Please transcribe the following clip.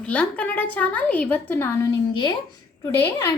Learn Kannada channel. ಇವತ್ತು ನಾನು ನಿಮಗೆ, today I